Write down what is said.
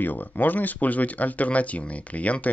Можно использовать альтернативные клиенты.